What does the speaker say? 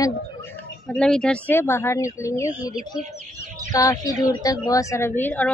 मतलब इधर से बाहर निकलेंगे। ये देखिए काफ़ी दूर तक बहुत सारा भीड़। और।